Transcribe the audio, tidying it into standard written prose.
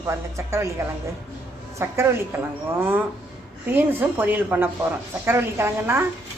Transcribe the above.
பாருங்கள், சக்கரவள்ளி கிழங்கு, சக்கரவள்ளி கிழங்கும் பீன்ஸும் பொரியல் பண்ண போகிறோம். சக்கரவள்ளி கிழங்குன்னா